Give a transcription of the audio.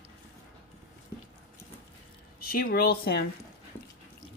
She rules him.